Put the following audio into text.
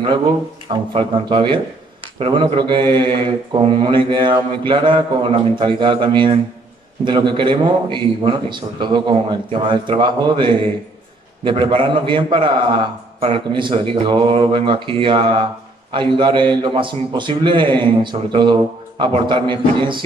Nuevo, aún faltan todavía, pero bueno, creo que con una idea muy clara, con la mentalidad también de lo que queremos y bueno, y sobre todo con el tema del trabajo, de prepararnos bien para el comienzo de liga. Yo vengo aquí a ayudar en lo máximo posible, sobre todo aportar mi experiencia.